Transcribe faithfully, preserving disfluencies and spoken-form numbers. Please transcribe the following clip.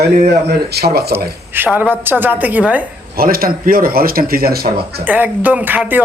তাহলে আপনার সার বাচ্চা ভাই। ষাঁড় বাচ্চা, জাতে কি ভাই? হলস্টাইন, পিওর হলস্টাইন ফ্রিজিয়ানের সার বাচ্চা। একদম খাঁটি।